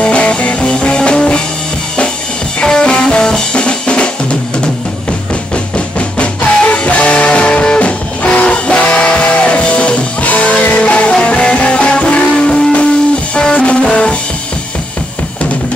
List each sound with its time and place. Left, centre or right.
0.0 s music: left
0.7 s music: left
2.6 s music: left
3.6 s drum: left
5.9 s music: left
8.2 s train: left
8.9 s music: left
11.1 s music: left